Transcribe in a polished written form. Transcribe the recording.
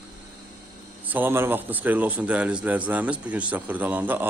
Salam, hər vaxtınız xeyirli olsun dəyərli izləyicilərimiz. Bu gün sizə Xırdalanda.